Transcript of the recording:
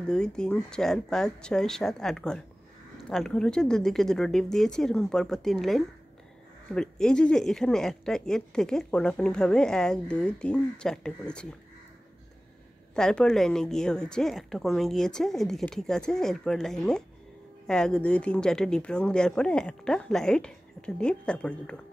2 3 4 5 6 7 8 ঘর, 8 ঘর হচ্ছে, দুদিকে দুটো ডিপ দিয়েছি, এরকম পরপর 3 লাইন। এবার এই যে এখানে একটা এর থেকে কোনাকুনিভাবে 1 2 3 4টে করেছি। তারপর লাইনে গিয়ে হয়েছে একটা কমে গিয়েছে, এদিকে ঠিক আছে। এরপর লাইনে 1 2 3 4টে ডিপ রং দেওয়ার পরে একটা লাইট, একটা ডিপ, তারপরে দুটো।